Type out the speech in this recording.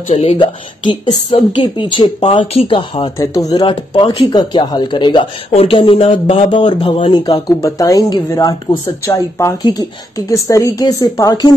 चलेगा कि इस सब के पीछे पाखी का हाथ है, तो विराट पाखी का क्या हाल करेगा? और क्या निनाद बाबा और भवानी काकू बताएंगे विराट को सच्चाई पाखी की कि किस तरीके से पाखी